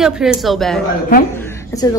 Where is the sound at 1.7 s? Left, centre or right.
Centre.